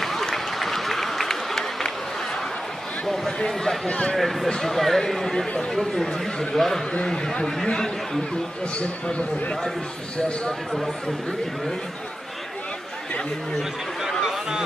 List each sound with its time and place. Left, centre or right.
0.0 s a sound: centre
3.3 s speech: centre
3.8 s a man's voice: centre
4.2 s speech: centre
6.9 s a man's voice: centre
14.2 s a sound: centre